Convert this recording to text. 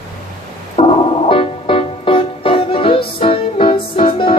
Whatever you say, Mrs.